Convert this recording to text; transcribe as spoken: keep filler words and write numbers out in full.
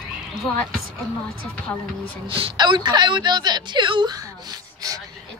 Lots and lots of Polynesian. I would cry without that too. Sauce.